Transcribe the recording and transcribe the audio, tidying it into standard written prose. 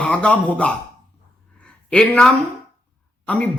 হাদা ভোদা, এর নাম আমি।